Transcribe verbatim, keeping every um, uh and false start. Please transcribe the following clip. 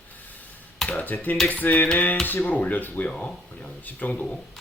자, Z index는 십으로 올려주고요. 그냥 십 정도.